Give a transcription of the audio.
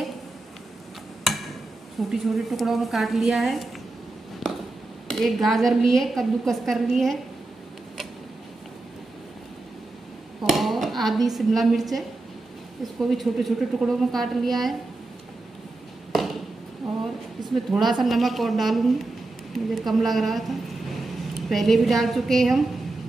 छोटे छोटे टुकड़ों में काट लिया है। एक गाजर ली है, कद्दूकस कर ली है और आधी शिमला मिर्च है, इसको भी छोटे छोटे टुकड़ों में काट लिया है। और इसमें थोड़ा सा नमक और डालूंगी, मुझे कम लग रहा था, पहले भी डाल चुके हैं हम।